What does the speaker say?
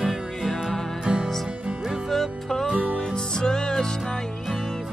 Very eyes. River poets search naive.